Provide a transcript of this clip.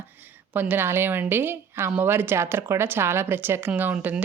పొందిన ఆలయం అండి. ఆ అమ్మవారి జాతర కూడా చాలా ప్రత్యేకంగా ఉంటుంది.